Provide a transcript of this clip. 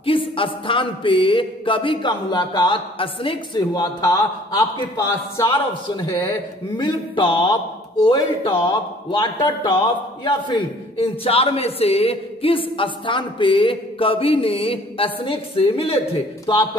किस स्थान पे कवि का मुलाकात स्नेक से हुआ था? आपके पास चार ऑप्शन है, milk top, oil top, water top या फील्ड। इन चार में से किस स्थान पे कवि ने स्नेक से मिले थे? तो आपका